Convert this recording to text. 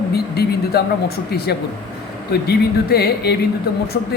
D বিন্দুতে আমরা মোট শক্তি হিসাব করব। তো ডি বিন্দুতে, এই বিন্দুতে মোট শক্তি।